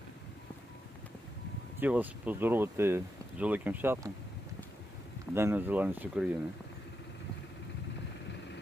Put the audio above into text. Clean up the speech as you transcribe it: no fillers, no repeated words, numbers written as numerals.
Хотів вас поздоровити з великим святом, День Незалежності України.